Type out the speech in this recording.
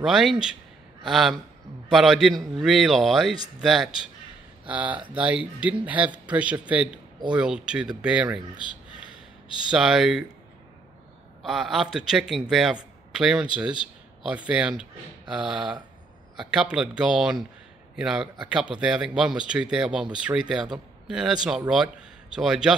Range, but I didn't realise that they didn't have pressure fed oil to the bearings. So after checking valve clearances, I found a couple had gone, you know, a couple of thousand. I think one was 2,000, one was 3,000. Yeah, that's not right. So I